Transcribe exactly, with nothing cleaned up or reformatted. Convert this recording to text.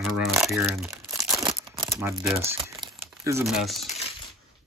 I'm gonna run up here and my desk is a mess.